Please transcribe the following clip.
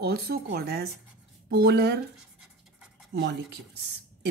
Also called as polar molecules.